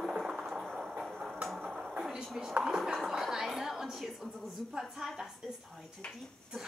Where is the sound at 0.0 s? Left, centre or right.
Centre.